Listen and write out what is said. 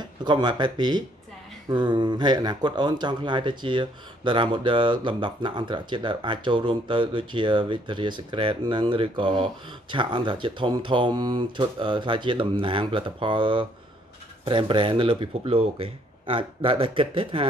គាត់182 ចា។ ហើយអនាគតអូនចង់ក្លាយទៅជាតារា model លំដាប់ថ្នាក់អន្តរជាតិដែលអាចចូលរួមទៅដូចជា Victoria's Secret និងឬក៏ឆាកអន្តរជាតិធំធំឈុតក្លាយជាតំណាងផលិតផល brand នៅលើពិភពលោកឯងអាចដែលគិតទេថា?